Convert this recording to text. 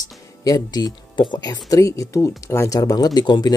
Ya, di Poco F3 itu lancar banget.